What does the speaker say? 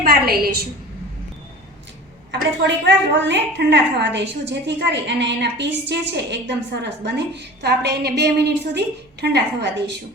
બહાર લઈ લઈશું. આપણે થોડીક વાર રોલને ઠંડા થવા દઈશું, જેથી કરી અને એના પીસ જે છે એકદમ સરસ બને. તો આપણે એને 2 મિનિટ સુધી ઠંડા થવા દઈશું.